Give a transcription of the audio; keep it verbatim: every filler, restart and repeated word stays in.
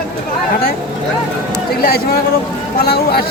হাটে সেগুলো আইসে মনে করো পালা গরু।